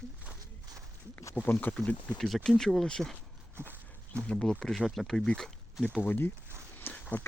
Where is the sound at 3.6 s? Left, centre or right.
Right.